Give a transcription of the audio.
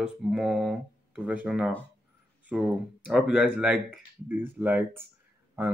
Just more professional. So I hope you guys like this light. And